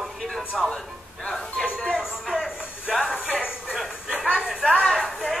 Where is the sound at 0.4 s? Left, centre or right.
Centre.